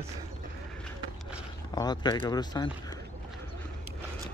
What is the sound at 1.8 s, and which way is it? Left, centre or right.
Speech, centre.